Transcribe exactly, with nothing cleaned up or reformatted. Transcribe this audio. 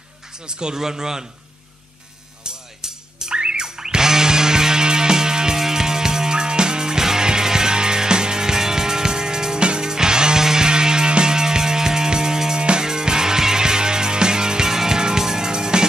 This one's called Run Run.